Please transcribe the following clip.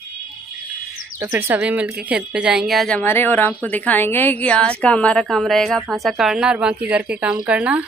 तो फिर सभी मिलके खेत पे जाएंगे आज हमारे, और आपको दिखाएंगे कि आज का हमारा काम रहेगा फांसा काटना और बाकी घर के काम करना।